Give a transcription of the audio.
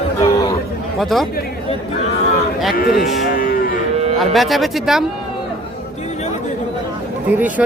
কত? 31। আর বেচাবেচির দাম 30।